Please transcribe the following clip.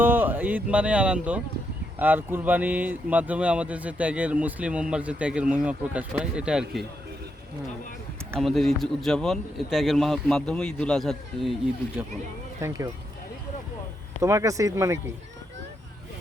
ঈদ মানে আনন্দ, আর কুরবানির মাধ্যমে আমাদের যে ত্যাগের, মুসলিম উম্মার যে ত্যাগের মহিমা প্রকাশ পায়, এটা আর কি আমাদের ঈদ উদযাপন। এই ত্যাগের মাধ্যমে ঈদুল আজহা ঈদ উদযাপন। Thank you. তোমার কাছে ঈদ মানে কি?